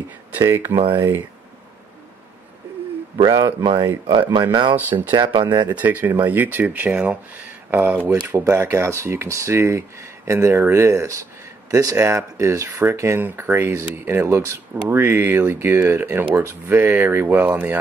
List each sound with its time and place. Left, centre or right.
0.3 s speech: right
3.2 s speech: right
4.3 s speech: right
4.7 s speech: right
5.1 s speech: right
5.7 s speech: right
8.5 s speech: right